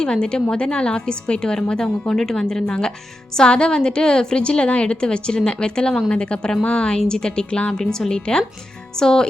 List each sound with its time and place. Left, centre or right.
0.0 s a woman's voice: centre